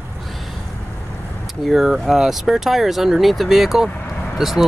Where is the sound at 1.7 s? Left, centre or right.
Centre.